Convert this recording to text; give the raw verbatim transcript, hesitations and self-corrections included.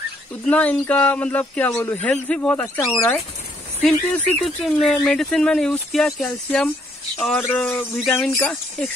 उतना इनका मतलब क्या बोलूँ हेल्थ भी बहुत अच्छा हो रहा है। सिंपल सी कुछ मेडिसिन मैंने यूज़ किया, कैल्शियम और विटामिन का एक।